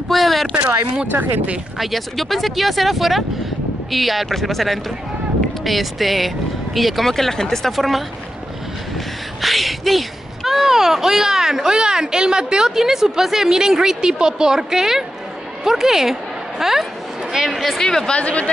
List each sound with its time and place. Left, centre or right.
0.1 s a sound: centre
1.8 s a woman's voice: centre
17.2 s a sound: centre
17.5 s speech: centre
17.7 s speech: centre
18.1 s speech: left